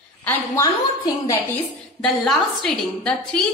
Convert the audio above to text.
And one more thing, that is the last reading, the 3